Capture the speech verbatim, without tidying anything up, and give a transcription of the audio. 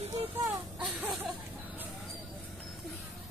Kita.